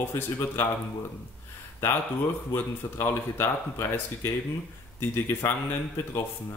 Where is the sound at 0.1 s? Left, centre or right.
Left.